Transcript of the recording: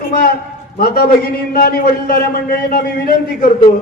माता भगिनींना आणि वडीलधाऱ्या मंडळींना मी विनंती करतो.